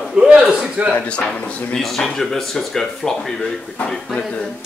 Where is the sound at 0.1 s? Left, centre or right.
Centre.